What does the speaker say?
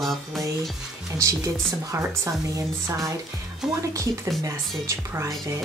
Lovely. And she did some hearts on the inside. I want to keep the message private.